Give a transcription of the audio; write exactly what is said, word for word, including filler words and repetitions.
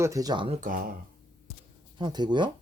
되지 않을까 생각되고요.